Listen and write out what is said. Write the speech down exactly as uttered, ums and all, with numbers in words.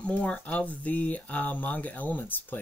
More of the uh, Manga Elements play.